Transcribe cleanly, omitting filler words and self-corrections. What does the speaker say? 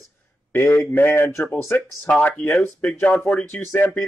Big Man 666, Hockey House, Big John 42, Sam Peter.